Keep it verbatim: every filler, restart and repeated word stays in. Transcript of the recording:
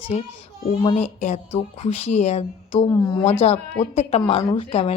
ও মানে এত খুশি, এত মজা, প্রত্যেকটা মানুষ ক্যামেরা।